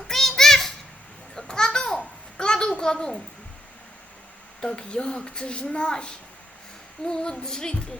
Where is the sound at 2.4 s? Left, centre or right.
Centre.